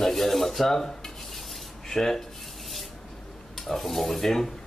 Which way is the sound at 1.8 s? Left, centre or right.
Centre.